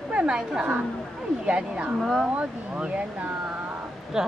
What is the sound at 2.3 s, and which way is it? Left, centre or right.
A woman's voice, right.